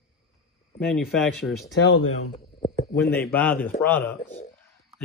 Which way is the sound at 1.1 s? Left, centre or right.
Centre.